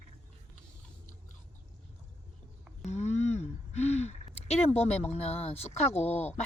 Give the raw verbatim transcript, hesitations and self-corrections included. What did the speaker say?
음, 이른 봄에 먹는 쑥하고.